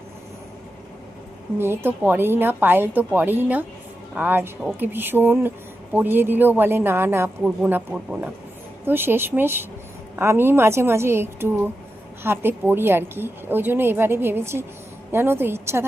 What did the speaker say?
মেয়ে তো পরেই না, পায়েল তো পরেই না, আর ওকে ভীষণ পরিয়ে দিলেও বলে না না পরবো না পরবো না। তো শেষমেশ আমি মাঝে মাঝে একটু হাতে পরি আর কি। ওই জন্য এবারে ভেবেছি, জানো তো, ইচ্ছা।